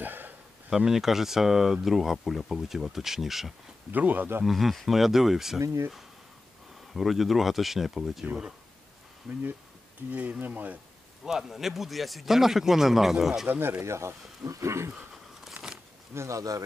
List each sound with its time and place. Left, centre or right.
0.0 s a sound: right
0.7 s speech: centre
3.9 s speech: right
4.5 s speech: centre
6.9 s speech: centre
10.0 s speech: right
11.2 s speech: centre
13.6 s speech: right
13.8 s speech: right
15.5 s a sound: centre
16.2 s speech: right